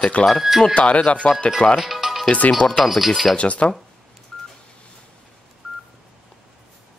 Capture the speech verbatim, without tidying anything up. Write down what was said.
Clar. Nu tare, dar foarte clar. Este importantă chestia aceasta.